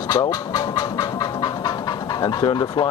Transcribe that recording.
Bulb and turn the fly.